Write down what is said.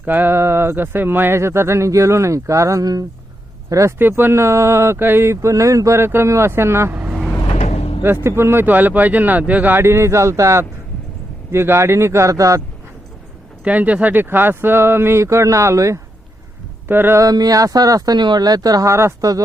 का कसं आहे, मयाच्या तटाने गेलो नाही, कारण रस्ते पण काही पण नवीन पराक्रमी वासियांना रस्ते पण माहीत व्हायला पाहिजे ना. जे गाडीने चालतात, जे गाडीने करतात, त्यांच्यासाठी खास मी इकडनं आलो आहे. तर मी असा रस्ता निवडला आहे. तर हा रस्ता जो